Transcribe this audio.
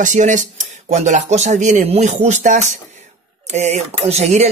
Ocasiones, cuando las cosas vienen muy justas, conseguir.